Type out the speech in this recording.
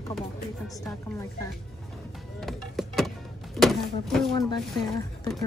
You can stack them like that. We have a blue one back there, the